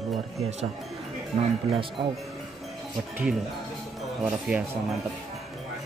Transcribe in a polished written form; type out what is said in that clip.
Luar biasa. 16 out. Wedi loh. Luar biasa, mantap.